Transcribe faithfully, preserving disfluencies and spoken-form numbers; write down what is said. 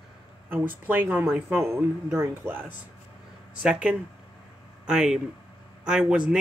I was playing on my phone during class. Second, I, I was